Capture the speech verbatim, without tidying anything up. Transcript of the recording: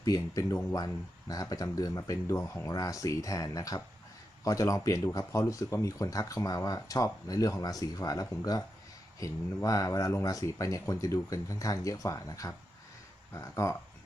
เปลี่ยนเป็นดวงวันนะครับประจำเดือนมาเป็นดวงของราศีแทนนะครับ ก็จะลองเปลี่ยนดูครับเพราะรู้สึกว่ามีคนทักเข้ามาว่าชอบในเรื่องของราศีฝ่าแล้วผมก็ เห็นว่าเวลาลงราศีไปเนี่ยคนจะดูกันค่อนข้างเยอะฝ่านะครับ อ่าก็